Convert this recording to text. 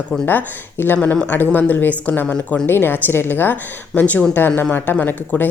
కాకుండా ఇలా మనం అడుగు మందులు వేసుకున్నాం అనుకోండి, న్యాచురల్గా మంచిగా ఉంటుంది అన్నమాట. మనకి కూడా.